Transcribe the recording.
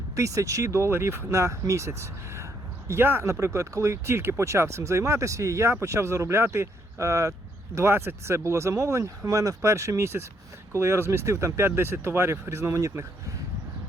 Тисячі доларів на місяць. Я, наприклад, коли тільки почав цим займатися, я почав заробляти 20, це було замовлень у мене в перший місяць, коли я розмістив там 5-10 товарів різноманітних.